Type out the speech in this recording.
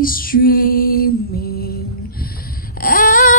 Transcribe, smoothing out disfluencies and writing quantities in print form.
Streaming.